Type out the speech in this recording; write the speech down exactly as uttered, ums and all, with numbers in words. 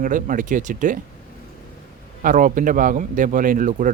അങ്ങോട്ട് മടക്കി വെച്ചിട്ട് ആ റോപ്പിന്റെ ഭാഗം ഇതേപോലെ അതിന്റെ ഉള്ളിൽ കൂടെ.